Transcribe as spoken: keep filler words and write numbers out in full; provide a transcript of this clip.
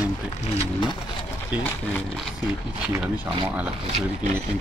In legno e eh, si ispira, diciamo, alla cultura vitigni.